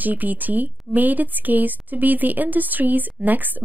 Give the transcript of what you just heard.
made its case to be the industry's next